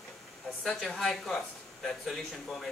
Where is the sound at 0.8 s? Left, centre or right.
Centre.